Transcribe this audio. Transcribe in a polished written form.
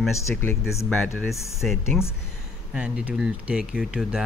Must click this battery settings and it will take you to the